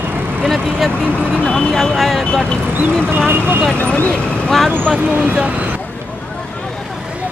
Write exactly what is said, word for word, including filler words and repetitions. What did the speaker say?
किनकि एक दिन दुई दिन हामी अब आएर गरिदिन्छौँ, तिन दिन त उहाँहरू पो गर्ने हो नि, उहाँहरू बस्नुहुन्छ।